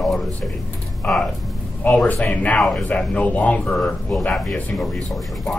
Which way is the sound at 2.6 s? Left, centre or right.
Centre.